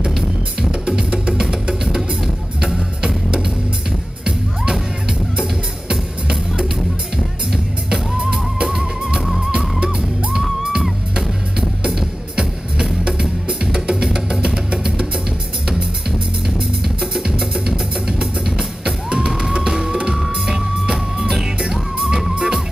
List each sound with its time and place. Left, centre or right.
0.2 s music: centre
5.4 s music: right
7.5 s drum kit: centre
8.7 s music: centre
9.2 s music: centre
9.5 s music: right
16.8 s music: centre
17.6 s music: centre
22.3 s music: right